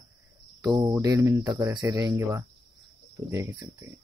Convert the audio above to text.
तो 1.5 मिनट तक ऐसे रहेंगे बाहर, तो देख सकते हैं।